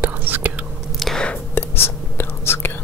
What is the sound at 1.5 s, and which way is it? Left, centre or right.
Whispering, left.